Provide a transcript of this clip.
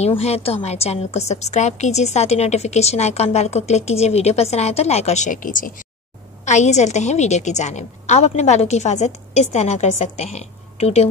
New हैं तो हमारे चैनल को सब्सक्राइब कीजिए, साथ ही notification icon bell को क्लिक कीजिए। वीडियो पसंद आए तो लाइक और शेयर कीजिए। आइए चलते हैं वीडियो की जानिब। आप अपने बालों की हिफाजत इस तरह कर सकते हैं। टूटे।